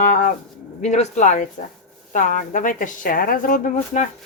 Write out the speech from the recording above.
Він розплавиться. Так, давайте ще раз зробимо.